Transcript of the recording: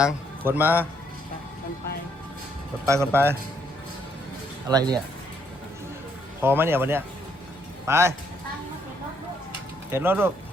ขนมา กันไป ขนไปขนไป อะไรเนี่ย พอไหมเนี่ยวันเนี้ย ไป เข็นรถลูก